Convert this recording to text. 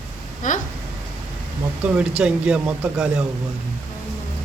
ஆ? மொத்தம் வெடிச்சா இங்கே மொத்தம் காலியாக போகுது.